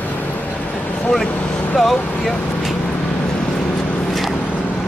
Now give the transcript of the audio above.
Voel ik, nou, hier.